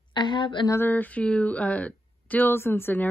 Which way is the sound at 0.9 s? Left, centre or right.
Left.